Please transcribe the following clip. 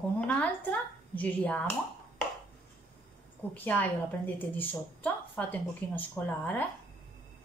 Con un'altra giriamo, cucchiaio la prendete di sotto, fate un pochino scolare.